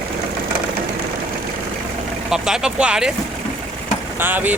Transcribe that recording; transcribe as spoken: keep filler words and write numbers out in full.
ปรับซ้ายปรับขวาดิ อา พี